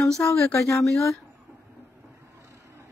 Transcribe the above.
Làm sao kìa cả nhà mình ơi.